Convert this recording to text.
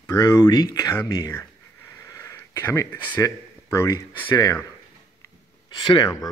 Brody, come here. Come here. Sit, Brody. Sit down. Sit down, Brody.